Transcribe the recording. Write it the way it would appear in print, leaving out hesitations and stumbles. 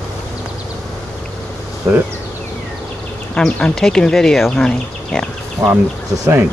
See it? I'm taking video, honey. Yeah. Well, I'm just saying.